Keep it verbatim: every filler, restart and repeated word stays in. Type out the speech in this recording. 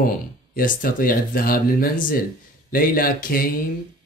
يستطيع الذهاب للمنزل. ليلى came.